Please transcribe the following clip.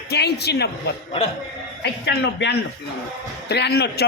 81 90 91 92 93.